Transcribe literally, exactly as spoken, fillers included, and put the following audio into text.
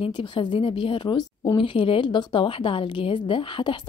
انت مخزنة بيها الرز، ومن خلال ضغطه واحدة على الجهاز ده هتحصل.